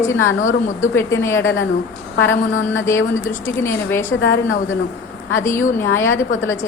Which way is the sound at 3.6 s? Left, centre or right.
Centre.